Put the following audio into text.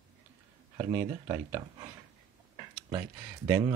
හරි නේද? Right. Right. දැන්.